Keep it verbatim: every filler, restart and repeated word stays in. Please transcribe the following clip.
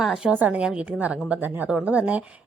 ആശ്വാസമാണ് ഞാൻ വീട്ടിൽ നിന്ന് ഇറങ്ങുമ്പോൾ തന്നെ. അതുകൊണ്ട് തന്നെ.